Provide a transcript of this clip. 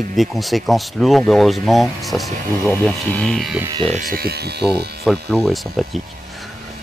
Des conséquences lourdes, heureusement, ça c'est toujours bien fini, donc c'était plutôt folklore et sympathique.